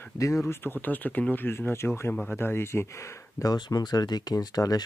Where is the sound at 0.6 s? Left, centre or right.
Left.